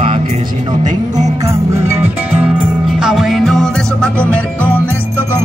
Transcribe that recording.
Que si no tengo cama. Ah, bueno, de eso va a comer con esto. Con